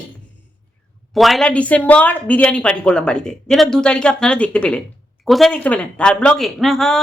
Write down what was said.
1 December biryani party করলাম বাড়িতে, যেটা 2 তারিখে আপনারা দেখতে পেলেন। কোথায় দেখতে পেলেন? তার ব্লগে? না।